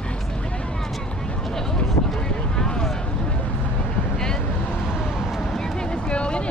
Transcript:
And